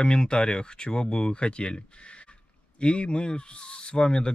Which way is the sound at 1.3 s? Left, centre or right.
Left.